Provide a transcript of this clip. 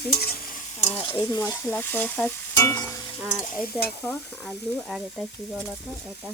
আর এই মশলা কষাচ্ছি। আর এই দেখো আলু, আর এটা কি বলতো, এটা।